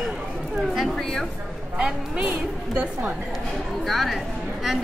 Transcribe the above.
And for you? And me, this one. You got it. And